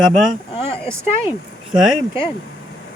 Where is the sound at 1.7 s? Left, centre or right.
Centre.